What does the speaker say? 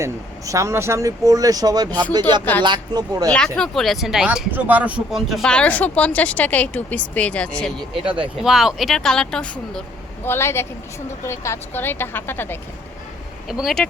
সামনাসামনি পড়লে সবাই ভাববে যে আপনি লাকনো পরে আছেন। লাখনো পরে আছেন, রাইট। মাত্র 1250 টাকা। 1250 টাকা এই টু পিস পেয়ে যাচ্ছেন। এই যে এটা দেখেন। ওয়াও, এটার কালারটাও সুন্দর। গলায় দেখেন কি সুন্দর করে কাজ করা, এটা হাতাটা দেখেন, এবং এটা।